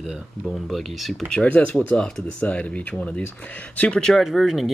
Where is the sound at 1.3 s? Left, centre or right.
Left.